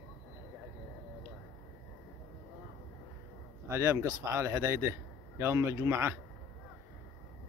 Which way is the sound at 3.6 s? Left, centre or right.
Right.